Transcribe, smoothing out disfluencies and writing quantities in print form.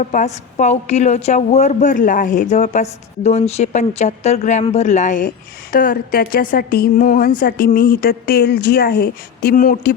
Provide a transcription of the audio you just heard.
जवळपास पाव किलोच्या वर भरला आहे, जवळपास 275 ग्रॅम भरला आहे. तर त्याच्यासाठी मोहनसाठी मी इथं तेल जी आहे ती मोठी.